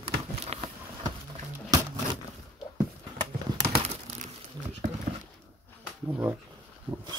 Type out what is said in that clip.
Ну, бар.